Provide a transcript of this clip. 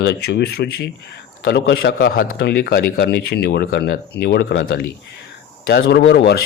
2024 रोजी तालुका शाखा हातकणंगले कार्यकारिणीची निवड करण्यात आली. त्याचबरोबर वार्षिक.